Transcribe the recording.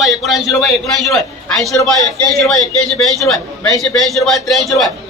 79 रुपये, 79 रुपये, 80 रुपये, 81 रुपये, 81, 82 रुपये, 82, 82 रुपये, 83 रुपये.